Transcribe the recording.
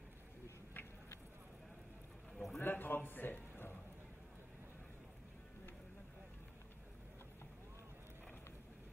Donc la 37.